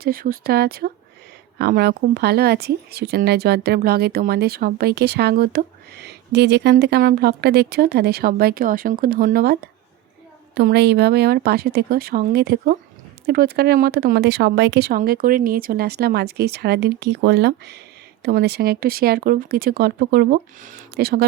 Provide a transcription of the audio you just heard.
সুস্থ আছো, আমরা খুব ভালো আছি। সুচন্দ্রা জোয়ারদার ব্লগে তোমাদের সবাইকে স্বাগত। যে যেখান থেকে আমার ব্লগটা দেখছো তাদের সবাইকে অসংখ্য ধন্যবাদ। তোমরা এইভাবে আমার পাশে থেকো, সঙ্গে থেকো। রোজকারের মতো তোমাদের সবাইকে সঙ্গে করে নিয়ে চলে আসলাম। আজকে সারাদিন কী করলাম তোমাদের সঙ্গে একটু শেয়ার করব, কিছু গল্প করব। তো সকাল।